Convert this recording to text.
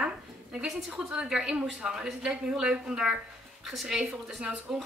En ik wist niet zo goed wat ik daarin moest hangen. Dus het leek me heel leuk om daar geschreven of desnoods.